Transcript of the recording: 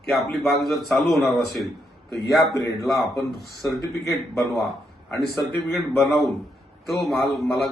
की आपली बाग जर चालू होणार असेल तर या पिरियडला आपण सर्टिफिकेट बनवा आणि सर्टिफिकेट बनवून तो माल मला.